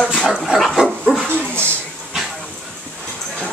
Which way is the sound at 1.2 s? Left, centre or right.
Right.